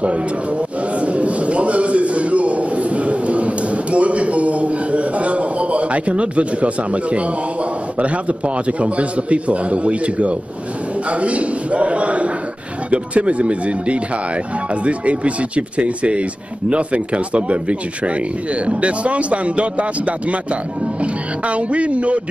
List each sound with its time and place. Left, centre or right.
0.0 s a man's voice: right